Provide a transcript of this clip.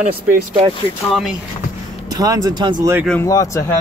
Ton of space back here, Tommy. Tons and tons of legroom, lots of head.